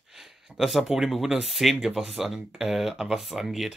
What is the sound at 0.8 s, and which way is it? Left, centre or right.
Speech, centre.